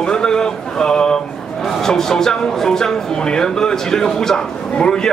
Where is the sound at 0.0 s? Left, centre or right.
Centre.